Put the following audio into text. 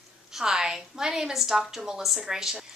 Hi, my name is Dr. Melissa Gratias.